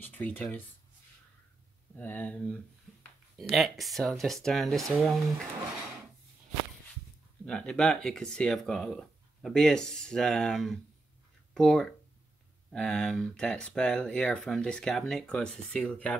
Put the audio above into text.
Tweeters. Next, I'll just turn this around. At the back, you can see I've got a bass port to expel air from this cabinet because it's a sealed cabinet.